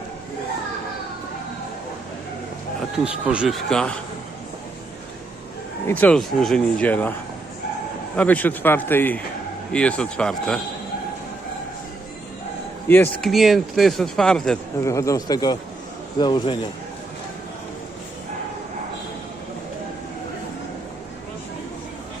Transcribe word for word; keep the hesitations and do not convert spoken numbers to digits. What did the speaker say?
A tu spożywka. I co, że niedziela? Ma być otwarte i, i jest otwarte. Jest klient, to jest otwarte. Wychodzą z tego założenia.